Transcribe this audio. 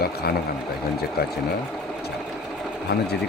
가능합니다. 현재까지는. 자, 바느질이.